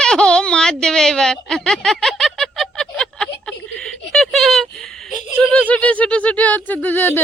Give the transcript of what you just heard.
ও মার দেবে এবার। ছুটো ছুটি ছুটো ছুটি হচ্ছে দুজনে।